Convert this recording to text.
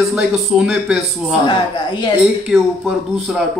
Like सोने पे सुहागा, Suhaga, yes. एक के ऊपर दूसरा।